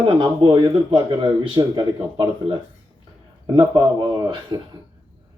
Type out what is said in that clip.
நம்ம எதிர்பார்க்குற விஷயம் கிடைக்கும் படத்தில். என்னப்பா?